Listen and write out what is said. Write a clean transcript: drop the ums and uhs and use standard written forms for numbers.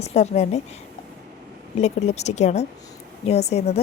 തന്നെ liquid ലിപ്സ്റ്റിക്കാണ് use ചെയ്യുന്നത്.